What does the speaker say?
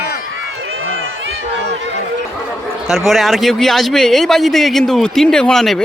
তারপরে আর কেউ কি আসবে? এই বাজি থেকে কিন্তু তিনটে ঘোড়া নেবে।